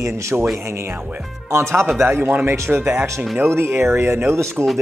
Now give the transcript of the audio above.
Enjoy hanging out with. On top of that, you want to make sure that they actually know the area, know the school